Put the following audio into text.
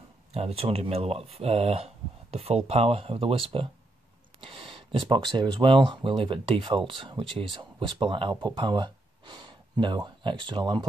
The 200 milliwatt, the full power of the Wisper. This box here as well, we'll leave at default, which is WSPRLite output power, no external